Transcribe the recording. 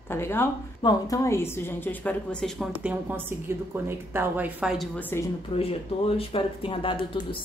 Tá legal? Bom, então é isso, gente. Eu espero que vocês tenham conseguido conectar o Wi-Fi de vocês no projetor. Eu espero que tenha dado tudo